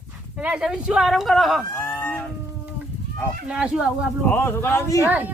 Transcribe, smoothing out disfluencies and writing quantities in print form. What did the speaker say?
એટલે જમીન શું આરામ કરો છો? હા. એટલે આ શું આવું આપણું? હા, છોકરાજી.